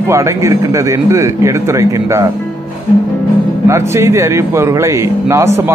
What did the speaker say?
அடங்கியிருக்கின்றது என்று எடுத்துரைக்கின்றார். நற்செய்தி அறிவிப்பவர்களை நாசமாக.